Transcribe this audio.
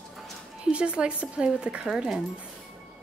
He just likes to play with the curtains.